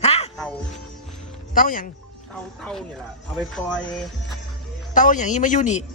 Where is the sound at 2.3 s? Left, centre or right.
Centre.